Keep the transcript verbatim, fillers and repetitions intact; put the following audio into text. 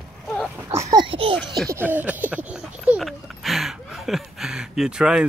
You're trying.